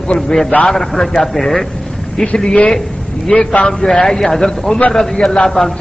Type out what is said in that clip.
बिल्कुल बेदाग रखना चाहते हैं। इसलिए ये काम जो है ये हजरत उमर रजी अल्लाह तआला।